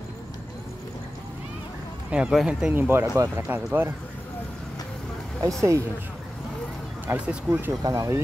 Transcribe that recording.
É, agora a gente tá indo embora agora pra casa agora. É isso aí, gente. Aí vocês curtem o canal aí.